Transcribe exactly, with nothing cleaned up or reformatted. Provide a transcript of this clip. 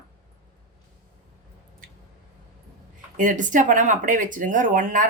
இதை டிஸ்டர்ப் பண்ணாமல் அப்படியே வச்சுடுங்க. ஒரு ஒன் ஹவர்.